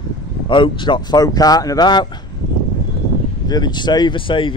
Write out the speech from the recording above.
Oak's got folk out and about. Village saver.